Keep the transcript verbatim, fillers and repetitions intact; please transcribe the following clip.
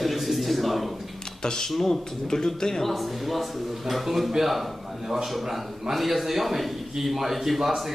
Та ж ну, то, то людина. Будь ласка, будь ласка. На рахунок піару, не вашого бренду. У мене є знайомий, який має, який власник.